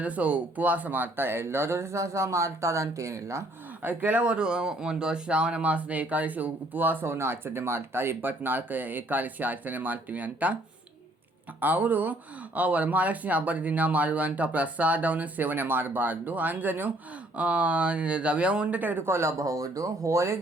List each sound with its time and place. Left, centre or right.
0.0 s speech: right
3.8 s speech: right
4.2 s speech: centre; by 7.1 s right
7.1 s speech: right
11.6 s speech: right
17.3 s speech: right
19.0 s speech: right
19.4 s speech: right